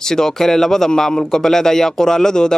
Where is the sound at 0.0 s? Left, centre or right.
Centre.